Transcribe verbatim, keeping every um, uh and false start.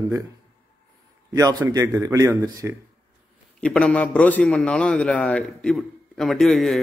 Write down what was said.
வந்து இது ஆப்ஷன் கேட்குது, வெளியே வந்துருச்சு. இப்போ நம்ம ப்ரௌசிங் பண்ணாலும் இதில் நம்ம டிவி.